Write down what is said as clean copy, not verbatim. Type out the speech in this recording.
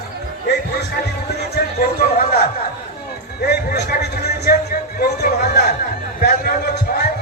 এই পুরস্কারটি তুলে দিচ্ছেন গৌতম হালদার। এই পুরস্কারটি তুলে দিচ্ছেন গৌতম হালদার, ব্যাচ নম্বর 6।